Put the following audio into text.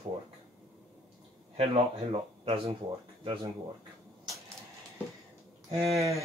Work. Hello, hello, doesn't work, doesn't work.